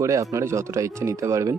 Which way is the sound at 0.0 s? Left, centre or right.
Right.